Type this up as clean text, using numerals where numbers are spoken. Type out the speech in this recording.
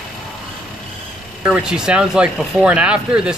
Hear what she sounds like before and after. This